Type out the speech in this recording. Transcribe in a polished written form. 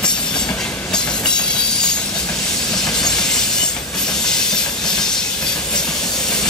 (no speech)